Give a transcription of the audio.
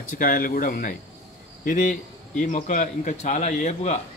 పచ్చికాయలు కూడా ఉన్నాయి. ఇది ఈ మొక్క ఇంకా చాలా ఏపుగా.